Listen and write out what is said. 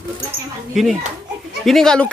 Ini nggak luka.